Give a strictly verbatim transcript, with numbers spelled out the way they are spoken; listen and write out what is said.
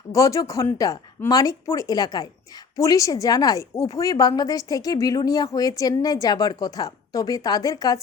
গজঘণ্টা মানিকপুর এলাকায়। পুলিশ জানায়, উভয়ই বাংলাদেশ থেকে বিলোনিয়া হয়ে চেন্নাই যাবার কথা, তবে তাদের কাছ।